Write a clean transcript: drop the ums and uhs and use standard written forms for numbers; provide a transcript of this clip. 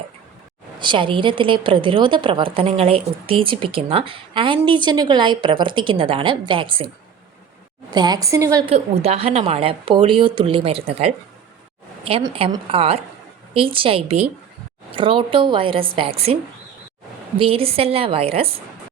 ശരീരത്തിലെ പ്രതിരോധ പ്രവർത്തനങ്ങളെ ഉത്തേജിപ്പിക്കുന്ന ആൻറ്റിജനുകളായി പ്രവർത്തിക്കുന്നതാണ് വാക്സിൻ. വാക്സിനുകൾക്ക് ഉദാഹരണമാണ് polio തുള്ളിമരുന്നുകൾ, MMR, HIB, rotavirus vaccine, varicella virus.